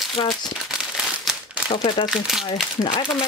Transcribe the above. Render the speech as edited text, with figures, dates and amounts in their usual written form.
Was. Ich hoffe, dass ich mal einen Iron Man